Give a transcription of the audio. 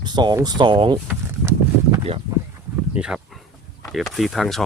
22 เดี๋ยว นี่ครับ FC ทางช่อง